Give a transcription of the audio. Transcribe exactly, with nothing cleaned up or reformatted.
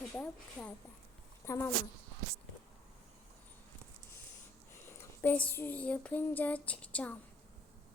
Kadar bu kadar. Tamam mı? beş yüz yapınca çıkacağım.